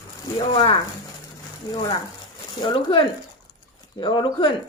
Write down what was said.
ลีโออ่ะ ลีโอล่ะลีโอลุกขึ้น ลีโอลุกขึ้น